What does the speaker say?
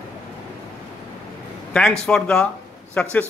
Thanks for the success.